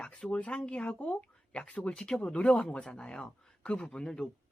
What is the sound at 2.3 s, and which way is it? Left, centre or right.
Speech, left.